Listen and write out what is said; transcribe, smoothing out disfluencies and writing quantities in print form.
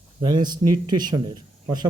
Balance নিউট্রিশনের পাশাপাশি।